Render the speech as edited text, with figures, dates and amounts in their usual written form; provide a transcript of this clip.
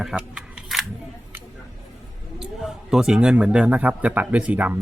นะครับ ตัวสีเงินเหมือนเดิมนะครับ จะตัดด้วยสีดำ